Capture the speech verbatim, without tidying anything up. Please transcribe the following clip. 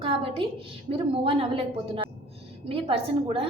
కాబట్టి మీరు move on అవ్వలేకపోతున్నారు. Me person కూడా.